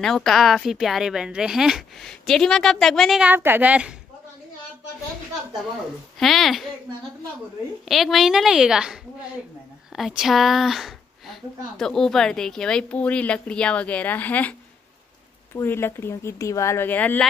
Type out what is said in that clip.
ना वो काफ़ी प्यारे बन रहे हैं। जेठी माँ कब तक बनेगा आपका घर? हैं? एक महीना लगेगा। अच्छा, तो ऊपर देखिए भाई पूरी लकड़ियाँ वगैरह हैं, पूरी लकड़ियों की दीवार वगैरह।